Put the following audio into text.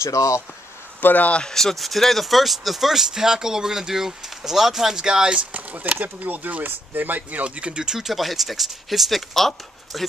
At all. But so today the first tackle what we're gonna do is a lot of times guys, what they typically will do is they might, you know, you can do two type of hit sticks. Hit stick up or hit